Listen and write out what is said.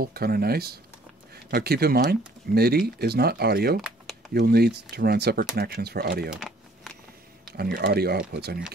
Kind of nice. Now keep in mind, MIDI is not audio. You'll need to run separate connections for audio on your audio outputs on your